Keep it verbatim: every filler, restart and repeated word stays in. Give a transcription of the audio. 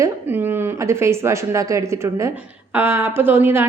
അത് face wash ഉണ്ടാക്കാൻ എടുത്തിട്ടുണ്ട്. അപ്പോൾ തോന്നിയതാണ്.